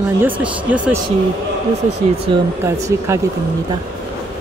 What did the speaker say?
한 6시쯤까지 가게 됩니다.